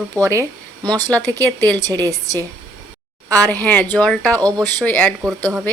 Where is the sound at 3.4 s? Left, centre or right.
Centre.